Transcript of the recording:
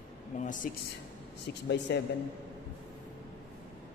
Mga 6 by 7.